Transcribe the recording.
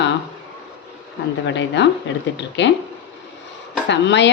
அந்த வடை தான் எடுத்துகிட்ருக்கேன். செம்மையாக.